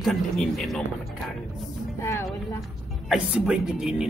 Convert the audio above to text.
Kaŋ da nin ne no mana kaanu. Ah, wallahi. Ay si bay ga di nin.